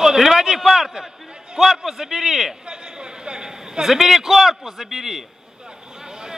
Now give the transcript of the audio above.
Переводи в партер. Корпус забери. Забери корпус, забери.